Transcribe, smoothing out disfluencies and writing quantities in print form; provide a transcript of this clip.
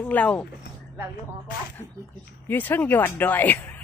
เรา เราอยู่หอคอย อยู่เทิงยอดดอย